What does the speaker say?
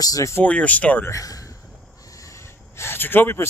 Is a 4-year starter. Jacoby Brissett.